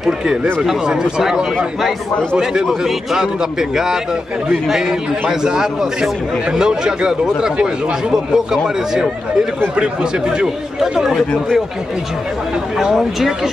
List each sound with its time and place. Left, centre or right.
0.2 s a man's voice: right
2.6 s a man's voice: centre
10.4 s a man's voice: centre
12.7 s a man's voice: centre